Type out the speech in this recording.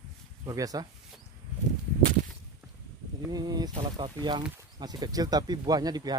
Luar biasa. Ini salah satu yang masih kecil tapi buahnya dipelihara.